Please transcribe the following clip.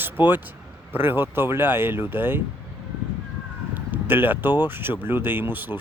Господь приготовляє людей для того, щоб люди йому служили.